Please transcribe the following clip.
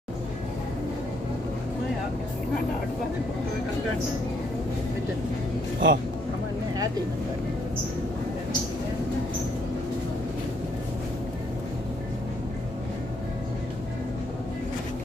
මම එහාට ආවට පස්සේ ෆොටෝ එකක් ගන්නවා. මෙතන. ආ. කමක් නෑ ඈත ඉඳන් ගන්න.